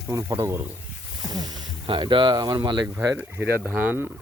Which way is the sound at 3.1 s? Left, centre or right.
Right.